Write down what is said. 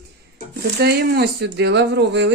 Додаємо сюди лавровий.